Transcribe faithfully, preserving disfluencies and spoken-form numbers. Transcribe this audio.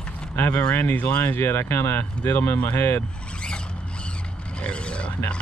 I haven't ran these lines yet. I kinda did them in my head. There we go. Nah.